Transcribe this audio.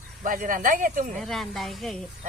बाजी रांधाय गई तुमने? रांधाय गई.